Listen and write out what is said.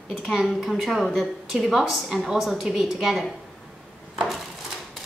It can control the TV box and also TV together.